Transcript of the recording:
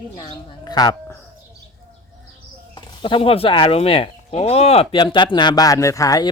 น้ำค่ะ ครับ ก็ทำความสะอาดบ่แม่ โอ้ เตรียมจัดหน้าบ้านเลยถ่าย